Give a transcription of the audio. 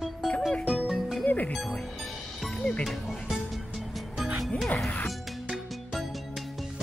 Come here. Come here, baby boy. Come here, baby boy. Yeah.